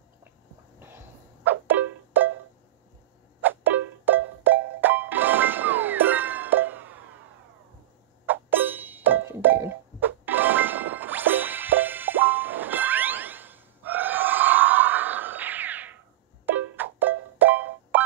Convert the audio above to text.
Don't you, dude.